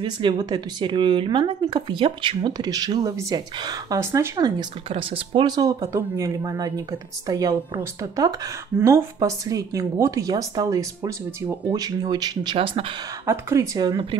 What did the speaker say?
Завезли вот эту серию лимонадников, я почему-то решила взять. Сначала несколько раз использовала, потом у меня лимонадник этот стоял просто так, но в последний год я стала использовать его очень и очень часто. Открытие, например,